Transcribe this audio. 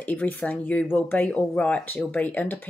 Everything. You will be all right. You'll be independent.